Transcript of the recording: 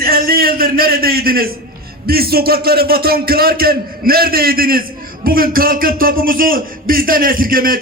50 yıldır neredeydiniz? Biz sokakları vatan kılarken neredeydiniz? Bugün kalkıp tapumuzu bizden esirgemeye